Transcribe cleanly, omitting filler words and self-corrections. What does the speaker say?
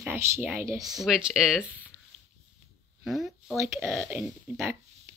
Fasciitis. Which is? Huh? Like in back.